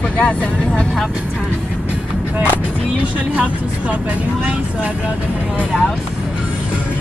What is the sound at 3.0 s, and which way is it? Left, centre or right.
Speech, right.